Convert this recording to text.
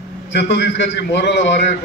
చెత్త తీసుకొచ్చి మోర్ల వారే.